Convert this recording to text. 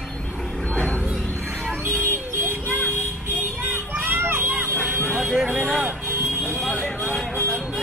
देख लेना।